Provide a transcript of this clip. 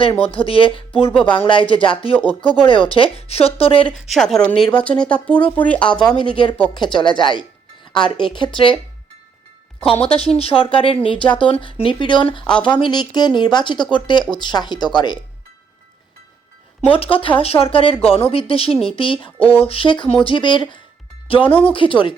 মধ্য দিয়ে পূর্ব বাংলায় যে জাতীয় ঐক্য গড়ে ওঠে, ৭০-এর সাধারণ নির্বাচনে তা পুরোপুরি আওয়ামী লীগের পক্ষে চলে যায়। আর এক্ষেত্রে ক্ষমতাসীন সরকারের নির্যাতন নিপীড়ন আওয়ামী লীগকে নির্বাচিত করতে উৎসাহিত করে। মোট কথা, সরকারের গণবিদ্বেষী নীতি ও শেখ মুজিবের জনমুখী চরিত্র।